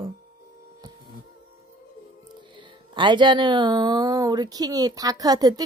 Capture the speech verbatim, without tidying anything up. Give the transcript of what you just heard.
알잖아요. 우리 킹이 다크한테.